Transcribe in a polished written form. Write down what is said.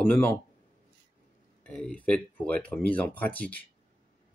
Ornement. Elle est faite pour être mise en pratique.